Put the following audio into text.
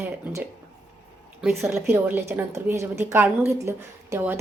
म्हणजे मिक्सरला फिरवल्याच्या नंतर मी ह्याच्यामध्ये काढून घेतलं तेव्हा.